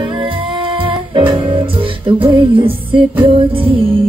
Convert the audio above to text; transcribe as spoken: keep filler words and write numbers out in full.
The way you sip your tea.